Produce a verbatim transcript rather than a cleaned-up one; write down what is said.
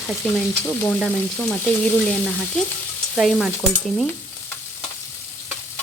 ಹಸಿಮೆಣಸು, ಬೋಂಡ ಮೆಣಸು ಮತ್ತು ಈರುಳ್ಳಿಯನ್ನು ಹಾಕಿ ಫ್ರೈ ಮಾಡ್ಕೊಳ್ತೀನಿ.